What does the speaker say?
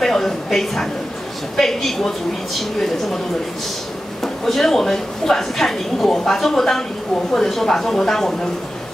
背后有很悲惨的被帝国主义侵略的这么多的历史。我觉得我们不管是看邻国，把中国当邻国，或者说把中国当我们的。